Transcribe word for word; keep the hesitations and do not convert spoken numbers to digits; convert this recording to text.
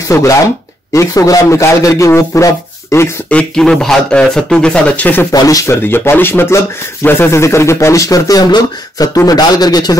सौ ग्राम एक सौ ग्राम निकाल करके वो पूरा एक एक किलो भात सत्तू के साथ अच्छे से पॉलिश कर दीजिए। पॉलिश मतलब जैसे जैसे करके पॉलिश करते हैं हम लोग, सत्तू में डाल करके अच्छे से।